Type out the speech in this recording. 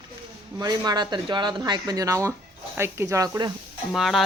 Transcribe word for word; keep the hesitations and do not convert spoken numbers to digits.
ಮಳಿ ಮಾಡತ್ತಾರ. ಜೋಳ ಅದನ್ನ ಹಾಕಿ ಬಂದೀವಿ ನಾವು. ಅಕ್ಕಿ ಜೋಳ ಕೂಡ ಮಾಡ.